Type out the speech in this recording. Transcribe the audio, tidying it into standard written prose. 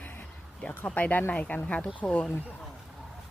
เดี๋ยวเข้าไปด้านในกันค่ะทุกคน